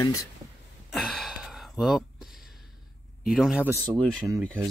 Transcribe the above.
And, well, you don't have a solution because